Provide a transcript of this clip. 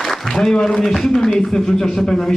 Zajęła również siódme miejsce w rzucie oszczepem na